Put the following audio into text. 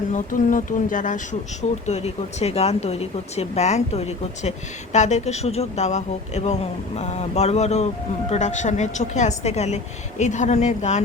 নতুন নতুন যারা সুর তৈরি করছে, গান তৈরি করছে, ব্যান্ড তৈরি করছে, তাদেরকে সুযোগ দেওয়া হোক এবং বড় বড় প্রোডাকশানের চোখে আসতে গেলে এই ধরনের গান।